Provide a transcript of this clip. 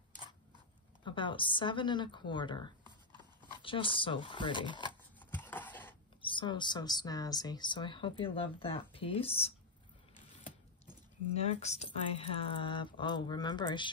About 7 1/4. Just so pretty. So, so snazzy. So I hope you love that piece. Next I have, oh, remember I